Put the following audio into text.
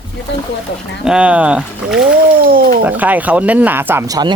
ไม่ต้องกลัวตกน้ำ โอ้ ตะไคร่เขาเน้นหนา3 ชั้น